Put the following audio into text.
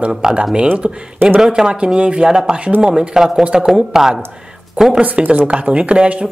Pagamento. Lembrando que a maquininha é enviada a partir do momento que ela consta como pago. Compras feitas no cartão de crédito.